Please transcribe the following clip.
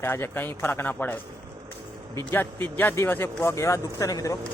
આજે કંઈ ફરક ના પડે. બીજા ત્રીજા દિવસે પગ એવા દુખશે ને મિત્રો.